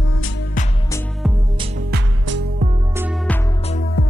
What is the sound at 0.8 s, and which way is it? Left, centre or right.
Music, centre.